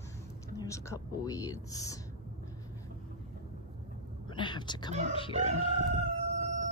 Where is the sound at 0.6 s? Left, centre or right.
Centre.